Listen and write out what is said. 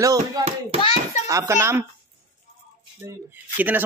Hello, आपका नाम? कितने?